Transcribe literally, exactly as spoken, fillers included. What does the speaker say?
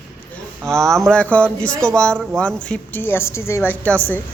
আমরা এখন discover one fifty ST যে বাইকটা আছে।